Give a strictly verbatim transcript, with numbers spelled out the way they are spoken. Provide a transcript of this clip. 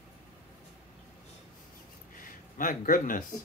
My goodness.